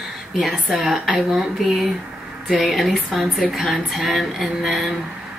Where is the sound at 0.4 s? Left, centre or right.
Centre.